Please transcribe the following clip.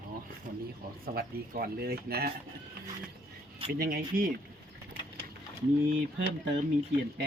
อ๋อ วันนี้ขอสวัสดีก่อนเลยนะฮะ เป็นยังไงพี่ มีเพิ่มเติมมีเปลี่ยนแปลง